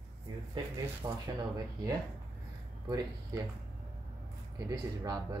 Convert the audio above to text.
You take this portion over here, put it here. Okay, this is rubber.